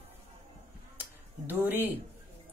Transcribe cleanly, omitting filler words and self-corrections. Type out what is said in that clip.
दूरी।